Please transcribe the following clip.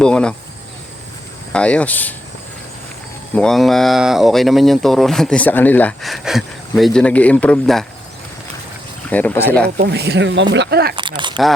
Ano. Ayos. Mukhang okay naman yung turo natin sa kanila. Medyo nag improve na. Meron pa sila. Ayaw tumigil ng mamulaklak. Ha?